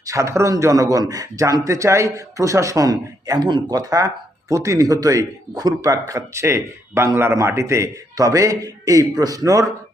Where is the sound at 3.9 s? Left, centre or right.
Right.